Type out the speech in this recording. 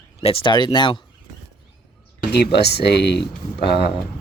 Let's start it now. Give us a